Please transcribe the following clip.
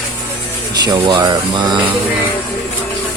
Shawarma.